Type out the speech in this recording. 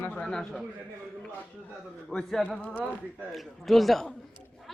ওই চেয়ারটা তো। টুল দাও।